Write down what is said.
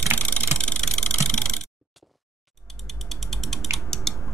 (no speech)